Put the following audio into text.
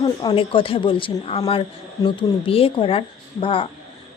অনেক কথাই বলছেন, আমার নতুন বিয়ে করার বা।